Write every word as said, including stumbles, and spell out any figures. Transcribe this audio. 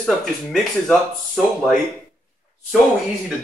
Stuff just mixes up so light, so easy to